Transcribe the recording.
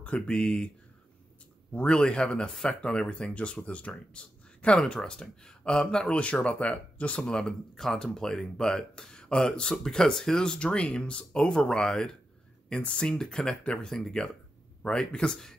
Could be really have an effect on everything just with his dreams. Kind of interesting. Not really sure about that. Just something I've been contemplating. But so because his dreams override and seem to connect everything together, right? Because